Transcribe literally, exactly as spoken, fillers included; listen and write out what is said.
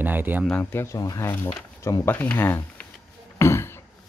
Này thì em đang test cho hai một cho một bác khách hàng.